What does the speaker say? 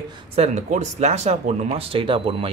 Sir, இந்த கோடு ஸ்லாஷாக போடணுமா ஸ்ட்ரைட்டாக போடணுமா?